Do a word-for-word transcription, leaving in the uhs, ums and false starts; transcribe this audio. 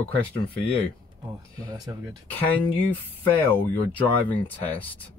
A question for you. Oh, no, that's never good. Can you fail your driving test?